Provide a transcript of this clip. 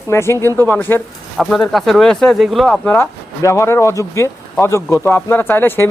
Machine কিন্তু মানুষের আপনাদের কাছে রয়েছে যেগুলো আপনারা ব্যবহারের অযোগ্য। তো আপনারা চাইলে সেই